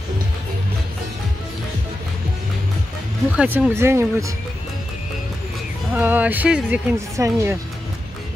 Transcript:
Мы хотим где-нибудь сесть, где кондиционер.